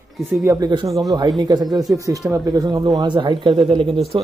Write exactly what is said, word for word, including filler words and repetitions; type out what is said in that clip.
किसी भी एप्लीकेशन को हम लोग हाइड नहीं कर सकते, सिर्फ सिस्टम एप्लीकेशन को हम लोग वहाँ से हाइड करते थे। लेकिन दोस्तों।